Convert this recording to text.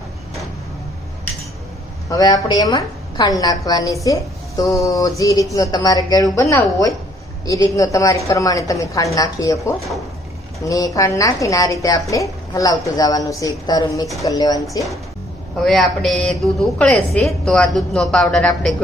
હવે આપણે એમાં ખાંડ નાખવાની છે. તો જે રીતનું તમારે ગળું બનાવવું હોય એ રીતનું તમારી પ્રમાણે તમે ખાંડ નાખી શકો. ને ખાંડ નાખીને આ રીતે આપણે હલાવતું જવાનું છે, એક ધારું મિક્સ કરી લેવાનું છે. હવે આપણે દૂધ ઉકળે છે તો આ દૂધનો પાવડર આપણે.